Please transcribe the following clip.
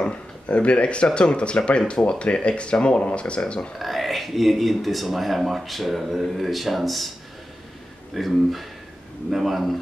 Det blir extra tungt att släppa in 2, 3 extra mål om man ska säga så. Nej, inte i såna här matcher. Eller det känns liksom när man.